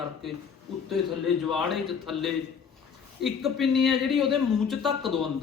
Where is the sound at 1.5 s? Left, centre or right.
Centre.